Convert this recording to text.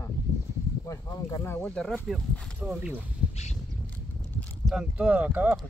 Bueno, vamos a encarnar de vuelta rápido, todo en vivo. Están todos acá abajo.